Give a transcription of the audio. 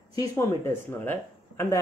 சீஸ்மோமீட்டர்ஸ்னால அந்த